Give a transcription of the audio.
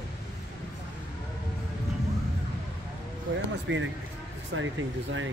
Well, that must be an exciting thing designing.